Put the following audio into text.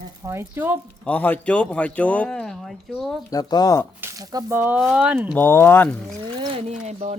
หอยจุ๊บ อ๋อหอยจุ๊บหอยจุ๊บ เออหอยจุ๊บ แล้วก็ แล้วก็บอน บอน เออนี่ไงบอน